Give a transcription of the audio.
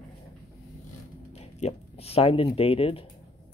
Yep, signed and dated.